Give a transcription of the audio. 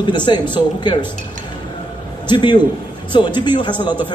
Be the same, so who cares? GPU. So GPU has a lot of